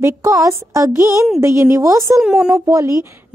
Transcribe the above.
Because again the universal monopoly